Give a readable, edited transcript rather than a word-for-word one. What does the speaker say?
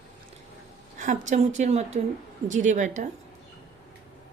Half চামচের মতন জিরে বাটা।